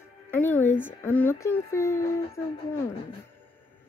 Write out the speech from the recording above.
Anyways, I'm looking for the one.